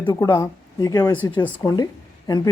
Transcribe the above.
కూడా ఈకేవైసీ చేసుకోండి.